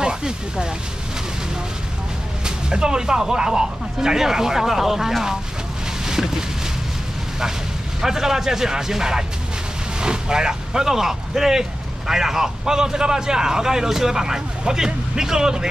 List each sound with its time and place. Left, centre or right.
0.0 s speech: centre
2.4 s speech: centre
6.0 s a sound: centre
8.0 s speech: centre